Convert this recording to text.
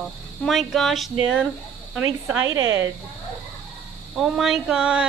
Oh my gosh, Neil. I'm excited. Oh my God.